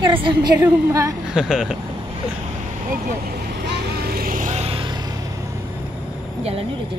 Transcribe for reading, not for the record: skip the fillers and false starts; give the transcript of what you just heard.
Kira sampai rumah. Aja. Jalannya udah.